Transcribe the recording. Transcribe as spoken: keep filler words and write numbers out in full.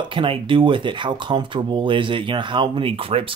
What can I do with it? How comfortable is it? You know, how many grips